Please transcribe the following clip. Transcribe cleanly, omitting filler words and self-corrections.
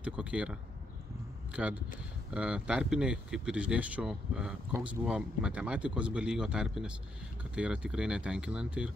Kokia yra. Kad tarpiniai, kaip ir išdėsčiau, koks buvo matematikos B lygio tarpinis, kad tai yra tikrai netenkinanti ir.